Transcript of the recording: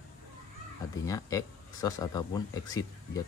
Artinya exhaust ataupun exit, dia.